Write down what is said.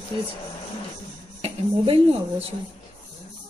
મોબાઈલનો આવો છે.